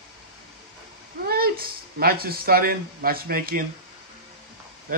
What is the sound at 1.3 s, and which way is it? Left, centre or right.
Speech, right.